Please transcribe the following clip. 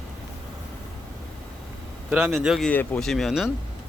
그러면 여기에 보시면은